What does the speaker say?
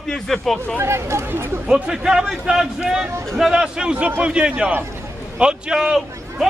Z epoką. Poczekamy także na nasze uzupełnienia. Oddział.